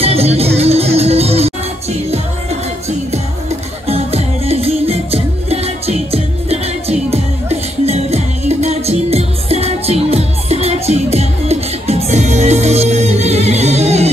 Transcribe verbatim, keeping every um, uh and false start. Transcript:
लाडाची गा, आवडहीन चंद्राची चंद्राची गा, नवराई माझी नवसाची नवसाची गा.